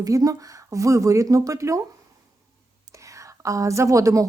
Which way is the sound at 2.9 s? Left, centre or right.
Right.